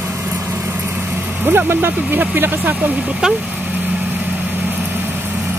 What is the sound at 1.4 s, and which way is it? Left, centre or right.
Speech, right.